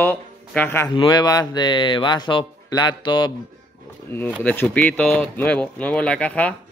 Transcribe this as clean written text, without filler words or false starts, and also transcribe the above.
Cajas nuevas de vasos, platos, de chupitos, nuevo, nuevo en la caja.